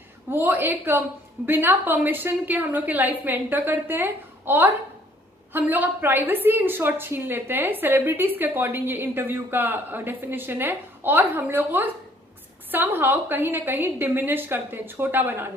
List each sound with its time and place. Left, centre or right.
0.3 s a woman's voice: right